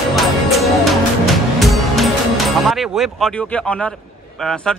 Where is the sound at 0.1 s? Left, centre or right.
Centre.